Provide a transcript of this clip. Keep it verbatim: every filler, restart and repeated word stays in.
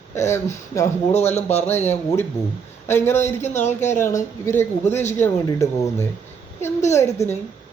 ഞാൻ കൂടെ വല്ലതും പറഞ്ഞു കഴിഞ്ഞാൽ ഓടിപ്പോവും. ഇങ്ങനെ ഇരിക്കുന്ന ആൾക്കാരാണ് ഇവരെയൊക്കെ ഉപദേശിക്കാൻ വേണ്ടിയിട്ട് പോകുന്നത്. എന്ത് കാര്യത്തിന്?